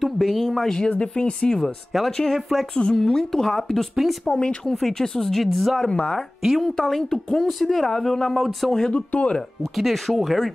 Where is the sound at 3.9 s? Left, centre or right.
Centre.